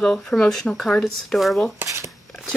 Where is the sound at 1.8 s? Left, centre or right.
Right.